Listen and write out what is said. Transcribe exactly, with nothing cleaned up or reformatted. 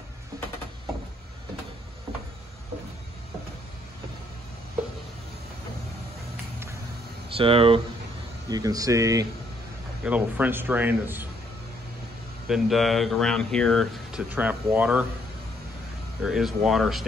So you can see a little French drain that's been dug around here to trap water. There is water